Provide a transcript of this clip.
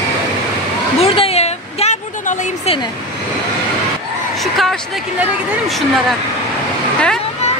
Buradayım. Gel buradan alayım seni. Şu karşıdakilere gidelim, şunlara. He?